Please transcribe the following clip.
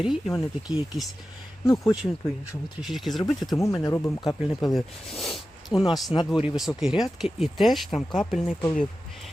І вони такі якісь, ну, хоче він по-іншому трішечки зробити, тому ми не робимо капельний полив. У нас на дворі високі грядки і теж там капельний полив.